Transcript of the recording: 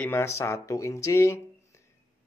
51 inci.